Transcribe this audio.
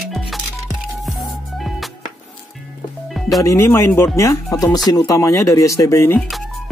Dan ini mainboardnya atau mesin utamanya dari STB ini.